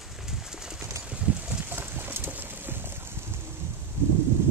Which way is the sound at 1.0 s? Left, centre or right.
Right.